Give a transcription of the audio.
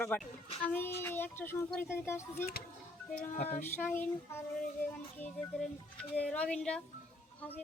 আমি একটা সময় পরীক্ষা দিতে আসতেছি, শাহিন আর ওই যে মানে কি যে রবীন্দ্র। হাসিব।